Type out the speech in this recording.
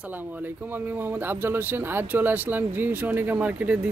আসসালামু আলাইকুম, আমি মোহাম্মদ আফজাল হোসেন। আজ চলে আসলাম গ্রিন স্বর্ণিকা মার্কেটের।